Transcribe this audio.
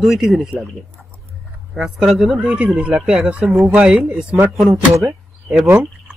দুইটি জিনিস লাগবে। কাজ করার জন্য দুইটি জিনিস লাগবে, এক হচ্ছে মোবাইল স্মার্টফোন হতে হবে এবং